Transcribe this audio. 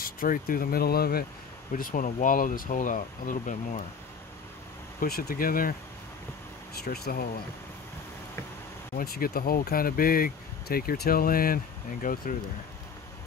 Straight through the middle of it. We just want to wallow this hole out a little bit more. Push it together, stretch the hole out. Once you get the hole kind of big, take your tail end and go through there.